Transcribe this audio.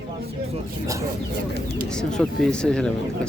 750 гривень така.